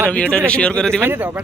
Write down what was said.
ভিডিওটা শেয়ার করে দিবেন।